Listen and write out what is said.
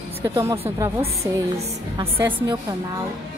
Isso que eu tô mostrando pra vocês. Acesse meu canal.